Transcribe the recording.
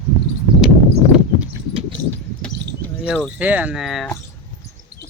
એવું છે. અને.